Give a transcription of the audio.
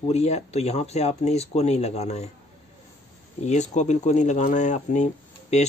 पूरी है, तो यहाँ से आपने इसको नहीं लगाना है, ये इसको बिल्कुल नहीं लगाना है। अपनी पेस्ट।